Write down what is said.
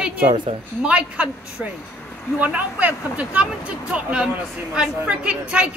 Sorry. My country. You are not welcome to come into Tottenham and freaking take.